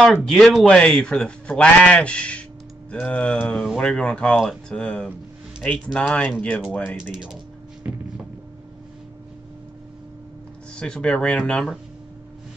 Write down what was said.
Giveaway for the Flash, whatever you want to call it, 8-9 giveaway deal. 6 will be a random number.